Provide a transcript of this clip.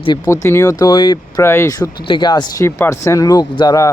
প্রতিনিয়তই প্রায় 70 থেকে 80% লোক যারা।